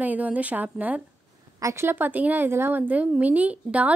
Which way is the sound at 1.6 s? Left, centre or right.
Right.